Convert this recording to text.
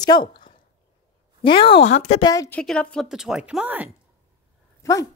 Go. Now, hump the bed, kick it up, flip the toy. Come on. Come on.